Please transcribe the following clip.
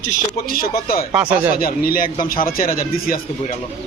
2500 2500 কত হয়? 5000। 5000 নিলে একদম 4500 দিছি আজকে বইরালো।